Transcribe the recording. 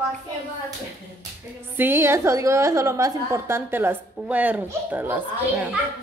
Sí, eso digo yo, eso es lo más importante, las puertas, las puertas.